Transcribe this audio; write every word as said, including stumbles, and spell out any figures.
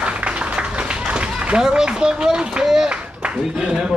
There was the roof hit. We did have a